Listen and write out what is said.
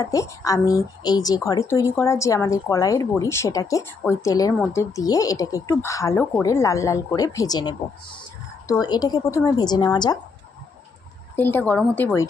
আমি এই যে ঘরে তৈরি করা যে আমাদের কলাইয়ের বড়ি, সেটাকে ওই তেলের মধ্যে দিয়ে এটাকে একটু ভালো করে লাল লাল করে ভেজে নেব। তো এটাকে প্রথমে ভেজে নেওয়া যাক। তেলটা গরম হতে বড়িটা।